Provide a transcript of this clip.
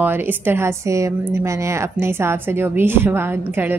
और इस तरह से मैंने अपने हिसाब से जो भी वहाँ घर।